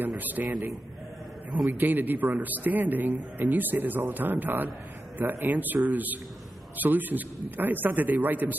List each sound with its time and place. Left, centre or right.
0.2 s a man's voice: right
1.8 s a man's voice: right